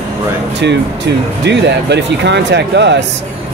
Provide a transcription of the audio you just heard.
to do that. But if you contact us,